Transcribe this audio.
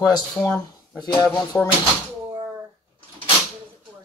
Request form, if you have one for me. For, what is it for?